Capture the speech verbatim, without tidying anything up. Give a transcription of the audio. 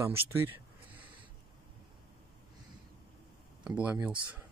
Сам штырь обломился.